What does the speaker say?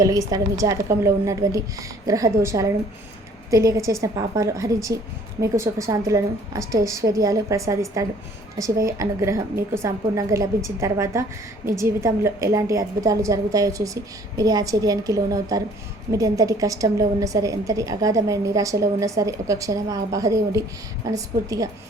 తొలగిస్తాడు. మీ జాతకంలో ఉన్నటువంటి గ్రహ దోషాలను, తెలియక చేసిన పాపాలు హరించి మీకు సుఖశాంతులను, అష్టైశ్వర్యాలు ప్రసాదిస్తాడు. శివయ్య అనుగ్రహం మీకు సంపూర్ణంగా లభించిన తర్వాత మీ జీవితంలో ఎలాంటి అద్భుతాలు జరుగుతాయో చూసి మీరే ఆశ్చర్యానికి లోనవుతారు. మీరు ఎంతటి కష్టంలో ఉన్నా సరే, ఎంతటి అగాధమైన నిరాశలో ఉన్నా సరే, ఒక క్షణం ఆ మహాదేవుడి మనస్ఫూర్తిగా.